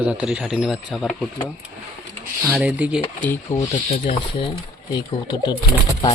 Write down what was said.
জাতের শাটিনের বাচ্চা আবার ফুটলো। আর এদিকে এই কবুতরটা যে আছে, এই কবুতরটার জন্য একটা।